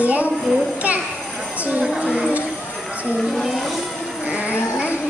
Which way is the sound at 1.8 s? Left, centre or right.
Centre.